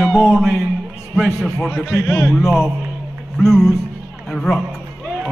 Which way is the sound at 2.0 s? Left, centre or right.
Left.